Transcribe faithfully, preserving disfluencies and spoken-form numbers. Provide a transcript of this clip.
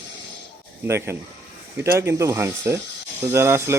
দেখেন, এটা কিন্তু ভাঙছে। তো যারা আসলে